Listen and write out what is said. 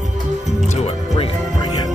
Do it. Bring it. Bring it.